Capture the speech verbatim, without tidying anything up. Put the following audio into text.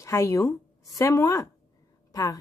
Caillou, c'est moi par.